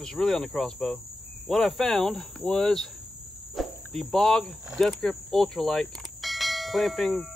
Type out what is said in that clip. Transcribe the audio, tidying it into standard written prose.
This is really on the crossbow. What I found was the Bog Deathgrip Ultralight clamping